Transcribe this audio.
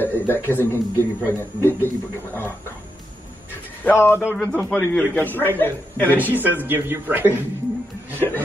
That kissing can give you pregnant. Get you. Oh, God. Oh, that would have been so funny if you would have kept pregnant. And then she says, give you pregnant.